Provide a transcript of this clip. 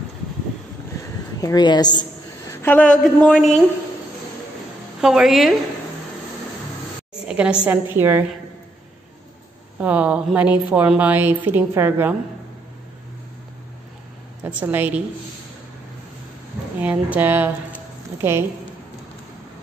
Here he is. Hello, good morning. How are you? I'm gonna send here money for my feeding program. That's a lady. And okay.